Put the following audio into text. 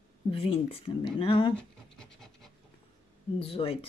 20 também não. 18.